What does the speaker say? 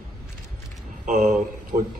我。